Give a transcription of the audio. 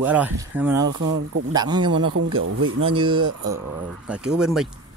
Bữa rồi, nhưng mà nó cũng đắng, nhưng mà nó không kiểu vị nó như ở cái kiểu bên mình.